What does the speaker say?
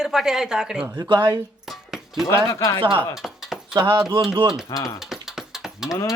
पाटे आहेत आकडे. हे काय, हे काय? काय? 6 6 2 2. हा, म्हणून.